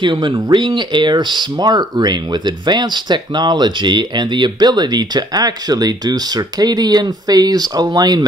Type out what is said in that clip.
Ring Air Smart Ring with advanced technology and the ability to actually do circadian phase alignment.